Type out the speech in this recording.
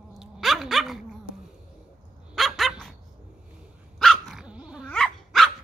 (no speech)